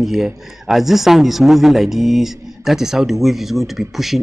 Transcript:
Here, as this sound is moving like this, that is how the wave is going to be pushing.